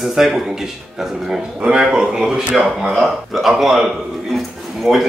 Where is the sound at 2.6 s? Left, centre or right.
Centre.